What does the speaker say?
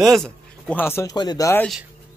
Beleza? Com ração de qualidade.